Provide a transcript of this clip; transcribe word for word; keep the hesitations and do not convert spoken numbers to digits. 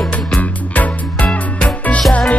Shining.